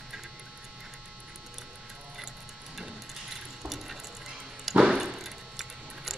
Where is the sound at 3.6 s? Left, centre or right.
Centre.